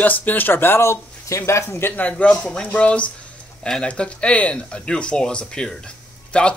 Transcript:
Just finished our battle, came back from getting our grub from Wingbros, and I clicked A and a new foe has appeared.